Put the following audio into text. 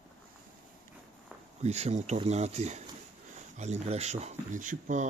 Qui siamo tornati all'ingresso principale.